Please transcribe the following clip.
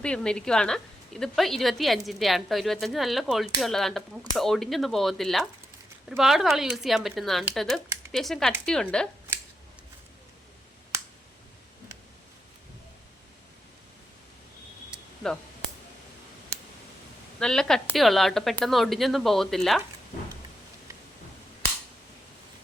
തീർന്നിരിക്കുവാണ്. ഇതിപ്പോൾ 25-ന്റെ ആണ് കേട്ടോ. 25 നല്ല ക്വാളിറ്റി ഉള്ളതാണ്. അപ്പം നമുക്ക് ഒടിഞ്ഞൊന്നും പോകത്തില്ല. ഒരുപാട് നാൾ യൂസ് ചെയ്യാൻ പറ്റുന്നതാണ് കേട്ടോ. ഇത് അത്യാവശ്യം കട്ടിയുണ്ട്. കേട്ടോ, നല്ല കട്ടിയുള്ള കേട്ടോ, പെട്ടെന്ന് ഒടിഞ്ഞൊന്നും പോകത്തില്ല.